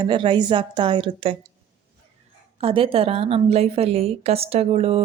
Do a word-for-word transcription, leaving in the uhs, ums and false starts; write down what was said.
ಅಂದರೆ ರೈಸ್ ಆಗ್ತಾ ಇರುತ್ತೆ. ಅದೇ ಥರ ನಮ್ಮ ಲೈಫಲ್ಲಿ ಕಷ್ಟಗಳು.